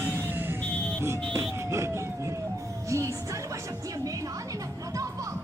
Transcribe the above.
ಈ ಸರ್ವಶಕ್ತಿಯ ಮೇಲ ನಿನ್ನ ಪ್ರತಾಪ.